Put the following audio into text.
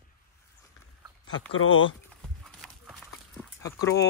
밖으로, 밖으로.